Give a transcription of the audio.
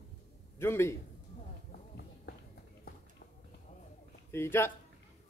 준비. 시작.